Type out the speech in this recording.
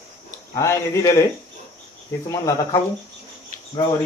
आईने दिलेलं आहे, तेच म्हणलं आता खाऊ. गावारी.